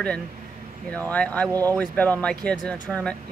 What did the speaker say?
And, you know, I will always bet on my kids in a tournament.